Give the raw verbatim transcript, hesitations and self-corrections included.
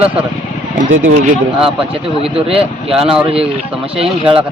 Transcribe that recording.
Sir. ಪಂಚಾಯತಿಗೆ ಹೋಗಿದ್ರು? ಹಾಂ, ಪಂಚಾಯತಿಗೆ ಹೋಗಿದ್ದೀವಿ ರೀ. ಯಾನ ಅವ್ರು ಈಗ ಸಮಸ್ಯೆ ಹಿಂಗೆ ಹೇಳಕ.